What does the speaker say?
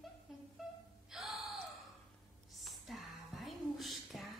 Vstávaj, muška.